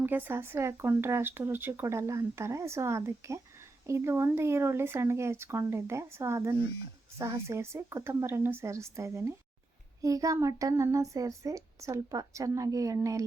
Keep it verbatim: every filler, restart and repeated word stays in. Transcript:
ನಮಗೆ ಸಾಸಿವೆ ಹಾಕ್ಕೊಂಡ್ರೆ ಅಷ್ಟು ರುಚಿ ಕೊಡಲ್ಲ ಅಂತಾರೆ. ಸೊ ಅದಕ್ಕೆ ಇದು ಒಂದು ಈರುಳ್ಳಿ ಸಣ್ಣಗೆ ಹೆಚ್ಕೊಂಡಿದ್ದೆ. ಸೊ ಅದನ್ನು ಸಹ ಸೇರಿಸಿ ಕೊತ್ತಂಬರಿನೂ ಸೇರಿಸ್ತಾ ಇದ್ದೀನಿ. ಈಗ ಮಟನನ್ನು ಸೇರಿಸಿ ಸ್ವಲ್ಪ ಚೆನ್ನಾಗಿ ಎಣ್ಣೆಯಲ್ಲಿ.